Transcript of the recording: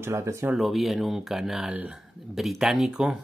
La atención, lo vi en un canal británico.